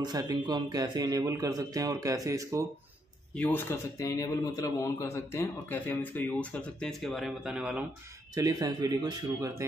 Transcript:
Setting को हम कैसे इनेबल कर सकते हैं और कैसे इसको यूज़ कर सकते हैं। इनेबल मतलब ऑन कर सकते हैं और कैसे हम इसको यूज़ कर सकते हैं, इसके बारे में बताने वाला हूँ। चलिए फ्रेंड्स, वीडियो को शुरू करते हैं।